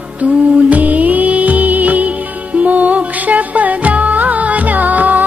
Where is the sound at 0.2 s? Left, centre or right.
Right.